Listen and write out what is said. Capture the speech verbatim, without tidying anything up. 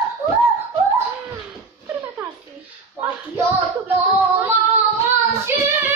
Terima kasih.